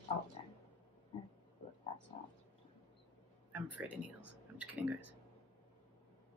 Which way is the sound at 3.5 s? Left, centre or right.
Centre.